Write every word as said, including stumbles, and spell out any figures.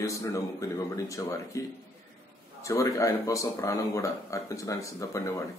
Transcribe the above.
యేసును నమ్ముకుని వెంబడించే వారికి, చివరికి ఆయన కోసం ప్రాణం కూడా అర్పించడానికి సిద్ధపడిన వాడికి.